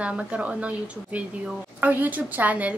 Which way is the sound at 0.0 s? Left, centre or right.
Centre.